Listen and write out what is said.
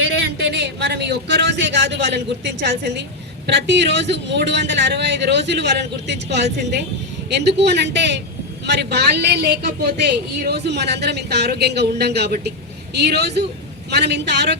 అంటేనే మనం ఈ ఒక్క రోజే కాదు వాళ్ళని గుర్తించాల్సింది, ప్రతిరోజు 365 రోజులు వాళ్ళని గుర్తించుకోవాల్సిందే. ఎందుకు అనంటే మరి వాళ్ళే లేకపోతే ఈ రోజు మనందరం ఇంత ఆరోగ్యంగా ఉండం కాబట్టి, ఈ రోజు మనం ఇంత ఆరోగ్యం.